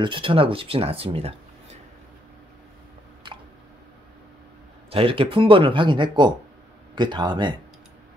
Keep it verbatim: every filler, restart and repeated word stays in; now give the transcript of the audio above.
추천하고 싶진 않습니다. 자, 이렇게 품번을 확인했고 그 다음에